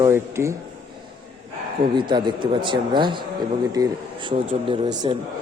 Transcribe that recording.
একটি কবিতা দেখতে পাচ্ছি আমরা এবং এটির সৌজন্যে রয়েছেন।